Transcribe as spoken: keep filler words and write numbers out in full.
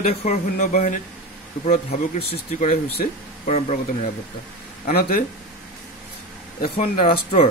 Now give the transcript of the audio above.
দেশৰ সৈন্য বাহিনীৰ ওপৰত ভাবুকিৰ সৃষ্টি কৰাই হৈছে পৰম্পৰাগত নিৰাপত্তা। আনহাতে এখন ৰাষ্ট্ৰৰ।